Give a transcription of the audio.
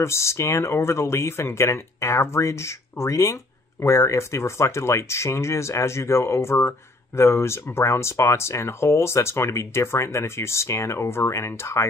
Scan over the leaf and get an average reading, where if the reflected light changes as you go over those brown spots and holes, that's going to be different than if you scan over an entire